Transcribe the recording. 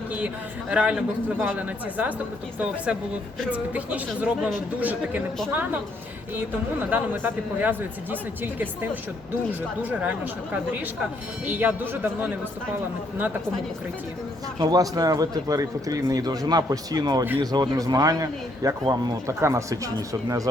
Які реально би впливали на ці заступи. Тобто все було, в принципі, технічно зроблено дуже таки непогано. І тому на даному етапі пов'язується дійсно тільки з тим, що дуже, дуже реально швидка доріжка. І я дуже давно не виступала на такому покритті. Ну, власне, ви тепер і потрійний, і довжина, постійно одні за одним змагання. Як вам, ну, така насиченість одне за